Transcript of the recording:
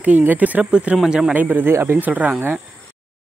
இங்கே சிறப்பு திருமஞ்சனம் நடைபெறுது அப்படின்னு சொல்கிறாங்க.